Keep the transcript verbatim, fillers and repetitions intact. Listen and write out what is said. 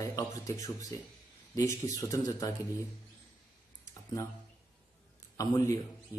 अप्रत्यक्ष रूप से देश की स्वतंत्रता के लिए अपना अमूल्य।